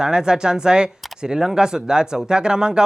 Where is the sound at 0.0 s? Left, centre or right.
Centre.